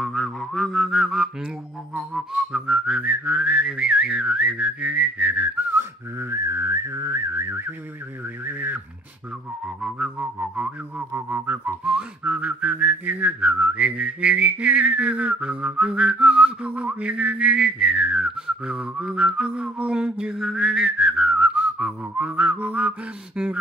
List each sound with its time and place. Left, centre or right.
0.0 s music: centre
0.7 s music: centre
2.0 s whistling: centre
3.0 s whistling: right
6.3 s whistling: right
8.5 s a sound: right
9.8 s whistling: centre
10.1 s whistling: right
11.0 s whistling: right
11.4 s a sound: right
11.8 s whistling: right
22.7 s a sound: right
23.3 s whistling: centre